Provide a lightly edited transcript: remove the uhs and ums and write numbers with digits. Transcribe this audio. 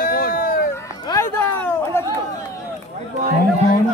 White ball.